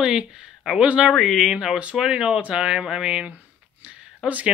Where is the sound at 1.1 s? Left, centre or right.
Centre.